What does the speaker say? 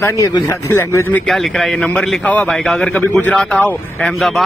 पता नहीं है गुजराती लैंग्वेज में क्या लिख रहा है, ये नंबर लिखा हुआ भाई का। अगर कभी गुजरात आओ, अहमदाबाद।